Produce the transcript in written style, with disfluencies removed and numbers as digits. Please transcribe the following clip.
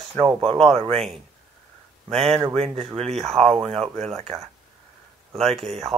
Snow, but a lot of rain. Man, the wind is really howling out there like a.